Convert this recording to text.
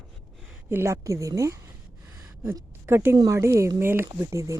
ಇಲ್ಲಿ ಹಾಕಿದ್ದೀನಿ, ಕಟಿಂಗ್ ಮಾಡಿ ಮೇಲಕ್ಕೆ ಬಿಟ್ಟಿದ್ದೀನಿ.